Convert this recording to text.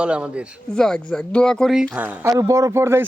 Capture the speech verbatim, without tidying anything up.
চলে আমাদের। যাক যাক, দোয়া করি হ্যাঁ। আর বড় পর্দায়।